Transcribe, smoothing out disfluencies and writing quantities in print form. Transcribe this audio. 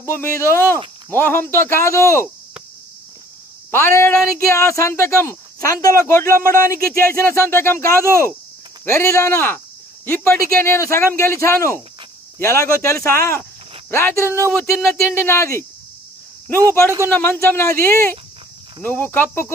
డబ్బు మీద మోహంతో కాదు, పారేయడానికి ఆ సంతకం సంతలో గొడ్లమ్మడానికి చేసిన సంతకం కాదు. వెర్రిదానా, ఇప్పటికే నేను సగం గెలిచాను. ఎలాగో తెలుసా? రాత్రి నువ్వు తిన్న తిండి నాది, నువ్వు పడుకున్న మంచం నాది, నువ్వు కప్పుకు.